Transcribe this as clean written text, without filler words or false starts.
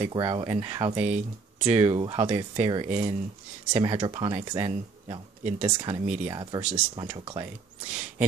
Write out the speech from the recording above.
They grow and how they do, how they fare in semi-hydroponics and, you know, in this kind of media versus Monto clay.